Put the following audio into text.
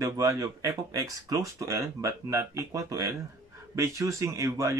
The value of f of x close to L but not equal to L by choosing a value.